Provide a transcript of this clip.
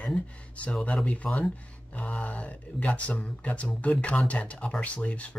So that'll be fun. Got some good content up our sleeves for.